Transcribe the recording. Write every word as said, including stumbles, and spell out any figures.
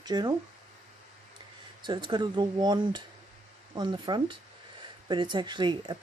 Journal. So it's got a little wand on the front, but it's actually a